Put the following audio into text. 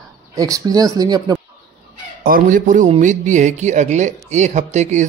Experience लेंगे अपने। और मुझे पूरी उम्मीद भी है कि अगले एक हफ्ते के इस